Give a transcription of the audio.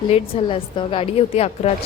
Late झालं असतं. गाडी होती 11ची.